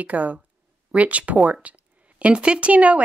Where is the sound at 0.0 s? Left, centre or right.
Right.